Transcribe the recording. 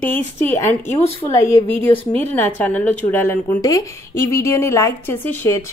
Tasty and useful అయ్యే videos మీరు నా ఛానల్లో చూడాలనుకుంటే ఈ వీడియోని లైక్ చేసి షేర్.